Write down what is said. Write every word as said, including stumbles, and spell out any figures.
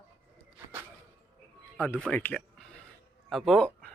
അതും ആയിട്ടില്ല. അപ്പോൾ.